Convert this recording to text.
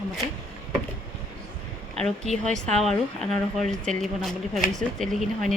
প্ৰথমতে। আৰু কি হয় চাওঁ আৰু আনাৰসৰ জেলি বনাম বুলি ভাবিছোঁ। জেলিখিনি হয়নে।